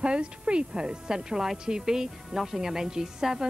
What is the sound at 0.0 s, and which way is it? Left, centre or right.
Speech, right.